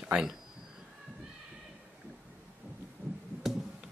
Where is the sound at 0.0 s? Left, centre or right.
Centre.